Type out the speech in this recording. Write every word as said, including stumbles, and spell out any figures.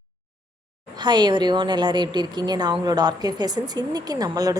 Hi everyone, எல்லோரும் எப்படி இருக்கீங்க? நான் உங்களோட ஆர்கே ஃபேஷன்ஸ். இன்றைக்கி நம்மளோட